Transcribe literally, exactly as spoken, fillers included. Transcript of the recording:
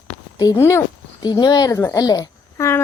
തിന്നും, തിന്നുമായിരുന്നു അല്ലേ? ആണ്.